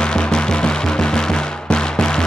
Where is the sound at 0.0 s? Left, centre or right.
Left.